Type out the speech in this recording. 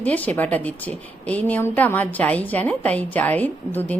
দিয়ে সেবাটা দিচ্ছে। এই নিয়মটা আমার যাই জানে, তাই যাই দুদিন।